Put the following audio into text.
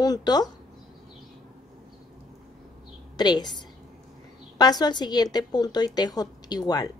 Punto, 3. Paso al siguiente punto y tejo igual.